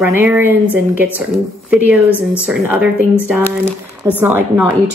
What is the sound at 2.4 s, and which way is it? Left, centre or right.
A woman's voice, centre.